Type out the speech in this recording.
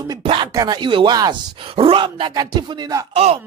Mipaka na iwe wazi. Roho Mtakatifu, ninaomba.